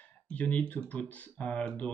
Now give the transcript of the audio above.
You need to put those.